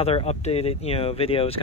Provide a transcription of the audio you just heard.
Another updated, video is